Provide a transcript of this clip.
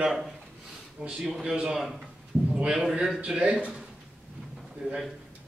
Dark. And we see what goes on. On the way over here today, I